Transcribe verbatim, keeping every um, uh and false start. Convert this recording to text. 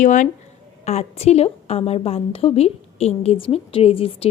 One, আজ ছিল আমার বান্ধবীর এঙ্গেজমেন্ট রেজিস্ট্রেশন।